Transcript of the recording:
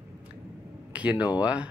Quinoa.